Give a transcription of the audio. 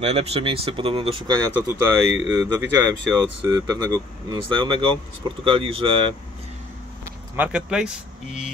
Najlepsze miejsce podobno do szukania to tutaj. Dowiedziałem się od pewnego znajomego z Portugalii, że Marketplace i